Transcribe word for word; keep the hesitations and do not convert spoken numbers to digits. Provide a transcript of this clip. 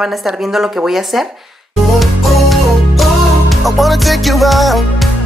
Van a estar viendo lo que voy a hacer. I wanna take you out.